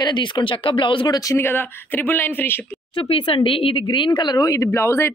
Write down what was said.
తీసుకోండి. చక్కగా బ్లౌజ్ కూడా వచ్చింది కదా, 999 free ship. Piece అండి. ఇది గ్రీన్ కలరు, ఇది బ్లౌజ్ అయితే.